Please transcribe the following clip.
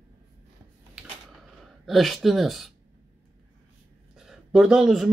Eşitdiniz. Buradan üzümü.